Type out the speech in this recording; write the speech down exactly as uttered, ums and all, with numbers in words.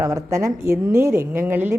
പ്രവർത്തനം എന്നീ രംഗങ്ങളിലും.